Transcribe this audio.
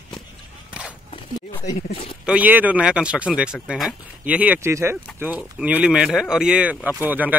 तो ये जो नया कंस्ट्रक्शन देख सकते हैं यही एक चीज़ है जो न्यूली मेड है। और ये आपको जानकारी।